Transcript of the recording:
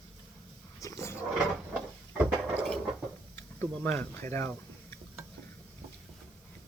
ต้มมาม่าไข่ดาว